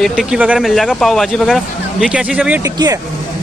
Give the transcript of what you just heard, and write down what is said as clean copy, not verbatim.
ये टिक्की वगैरह मिल जाएगा, पाव भाजी वगैरह। ये क्या चीज़ है भैया, टिक्की है?